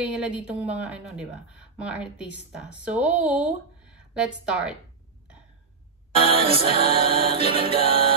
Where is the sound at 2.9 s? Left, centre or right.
Centre.